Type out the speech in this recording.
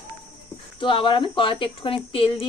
তো আবার আমি কড়াইতে একটুখানি তেল দিয়ে।